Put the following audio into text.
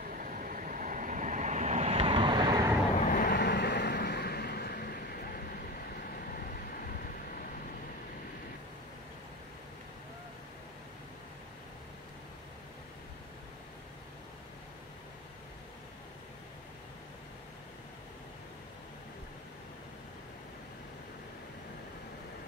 (no speech)